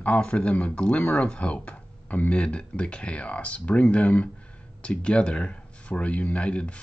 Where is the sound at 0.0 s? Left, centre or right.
Left.